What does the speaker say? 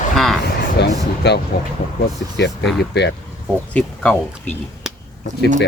5 2496 6ลบ17เหลืออยู่8 69 ปี 68